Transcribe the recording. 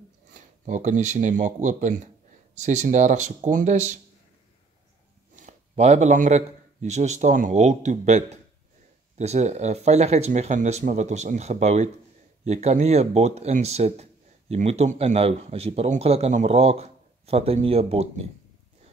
Daar kan jy sien hy maak oop in 36 sekondes. Baie belangrik, hierso staan hold to bid. Dis 'n veiligheidsmeganisme wat ons ingebou het. Jy kan nie 'n bot insit, jy moet hom inhou. As jy per ongeluk aan hom raak, vat hy nie 'n bot nie.